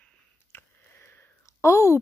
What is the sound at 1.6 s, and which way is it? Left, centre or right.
Speech, left.